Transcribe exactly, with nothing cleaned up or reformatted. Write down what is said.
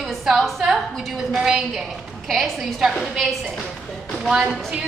With salsa, we do with merengue. Okay, so you start with the basic. One, two.